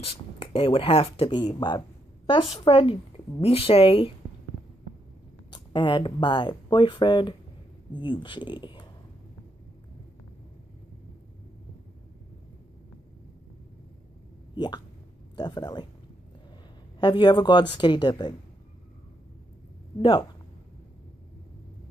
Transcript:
It would have to be my best friend, Mishay, and my boyfriend, Yuji. Yeah, definitely. Have you ever gone skinny dipping? No.